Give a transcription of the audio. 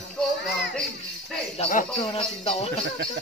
Ntaus no tsis ntaus.